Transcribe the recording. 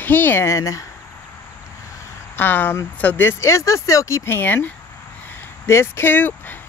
Pen. So this is the Silky pen. This coop.